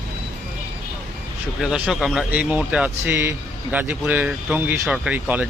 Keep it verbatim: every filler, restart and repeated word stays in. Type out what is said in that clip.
সুপ্রিয় দর্শক, আমরা এই মুহূর্তে আছি গাজীপুরের টঙ্গী সরকারি কলেজ।